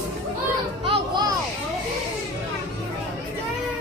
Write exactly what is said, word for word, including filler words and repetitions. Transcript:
Oh, wow.